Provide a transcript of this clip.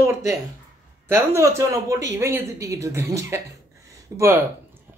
ஒருத்தன் திறந்து வச்சவனை போட்டு இவங்க திட்டிக்கிட்டு இருக்காங்க. இப்போ.